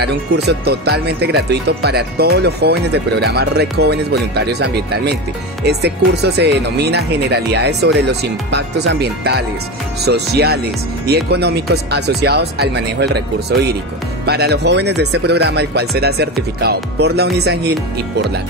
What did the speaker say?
Un curso totalmente gratuito para todos los jóvenes del programa Red Jóvenes Voluntarios Ambientalmente. Este curso se denomina Generalidades sobre los impactos ambientales, sociales y económicos asociados al manejo del recurso hídrico. Para los jóvenes de este programa, el cual será certificado por la Unisangil y por la